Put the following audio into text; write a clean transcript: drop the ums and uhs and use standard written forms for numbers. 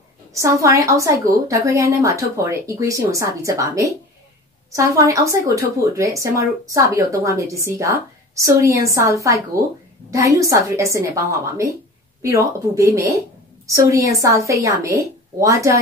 Sulfur dioxide ကိုဓာတ်ခွဲခန်းထဲမှာထုတ်ဖော်တဲ့ equation ကိုစပြီးချက်ပါမယ်။ Sulfur dioxide ကိုထုတ်ဖို့အတွက်ဆရာမတို့စပြီးတော့သုံးရမယ့်ပစ္စည်းက sodium sulfide ကို dilute sulfuric acid နဲ့ပေါင်းရပါမယ်။ပြီးတော့အပူပေးမယ်။ Sodium sulfate ရမယ်၊ water.